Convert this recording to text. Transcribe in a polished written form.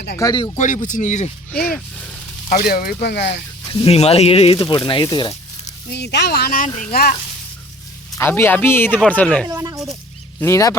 கடி கொடி பிடிச்சி நீ இரு. அப்படியா இருப்பாங்க. நீ முதல்ல இழுத்து போட்டு, நான் இழுத்துக்கிறேன். நீ தான் வானான்றீங்க. அபி அபி இழுத்து போட சொல்லு. வேணாம் விடு. நீ என்ன?